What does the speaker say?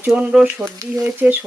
প্রচণ্ড সর্দি হয়েছে।